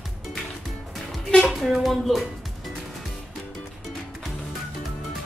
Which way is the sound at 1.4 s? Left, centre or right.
Centre.